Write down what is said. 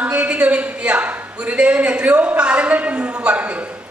സാങ്കേതിക വിദ്യ ഗുരുദേവൻ എത്രയോ കാലങ്ങൾക്ക് മുമ്പ് പറഞ്ഞു.